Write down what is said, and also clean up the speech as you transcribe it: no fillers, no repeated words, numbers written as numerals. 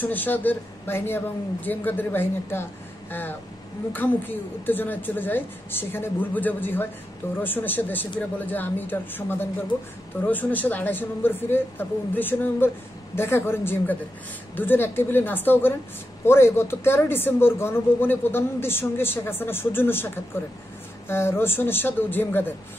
এরশাদের বাহিনী এবং জিএম কাদেরের বাহিনী একটা মুখামুখি উত্তেজনায় চলে যায়, সেখানে ভুল বোঝাবুঝি হয়। তো রওশন এরশাদ দেশে ফিরে বলে যে আমি এটার সমাধান করব। তো রওশন এরশাদ 28 নভেম্বর ফিরে, তারপর 29 নভেম্বর দেখা করেন জিএম কাদের, দুজন এক টেবিলে নাস্তাও করেন। পরে গত 13 ডিসেম্বর গণভবনে প্রধানমন্ত্রীর সঙ্গে শেখ হাসিনা সৌজন্য সাক্ষাৎ করেন রওশন এরশাদ ও জিএম কাদের।